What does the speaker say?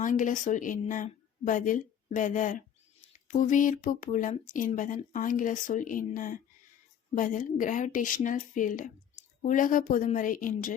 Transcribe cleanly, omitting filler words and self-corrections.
ஆங்கில சொல் என்ன? பதில் வெதர். புவியீர்ப்பு புலம் என்பதன் ஆங்கில சொல் என்ன? பதில் கிராவிடேஷனல் ஃபீல்டு. உலக பொதுமறை என்று.